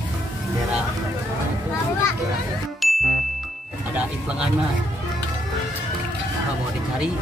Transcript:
Daerah ada iplengan mah. Kalau mau dicari.